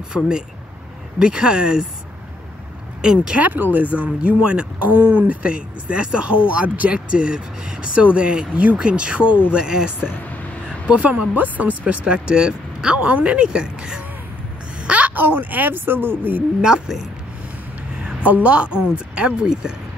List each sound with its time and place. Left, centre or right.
0.2 s speech: left
1.2 s speech: centre
3.3 s speech: right
11.3 s speech: right; by 14.0 s centre
14.8 s a sound: right
15.1 s speech: right
16.6 s speech: centre
18.2 s speech: right